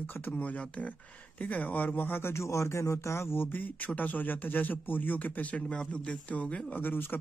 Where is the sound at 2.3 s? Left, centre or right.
Left.